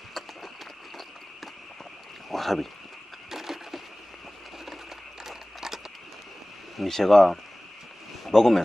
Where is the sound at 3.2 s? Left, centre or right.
Centre.